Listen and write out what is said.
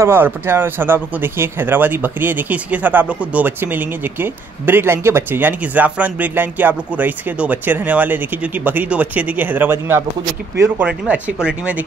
और आप लोग को देखिए एक हैदराबादी बकरी है। देखिए इसके साथ आप लोग को दो बच्चे मिलेंगे जो कि ब्रीड लाइन के बच्चे, यानी कि ज़ाफ़रान ब्रीड लाइन के आप लोग को रईस के दो बच्चे रहने वाले। देखिए जो कि बकरी दो बच्चे देखिए हैदराबादी में आप लोग को जो कि प्योर क्वालिटी में अच्छी क्वालिटी में। देखिए।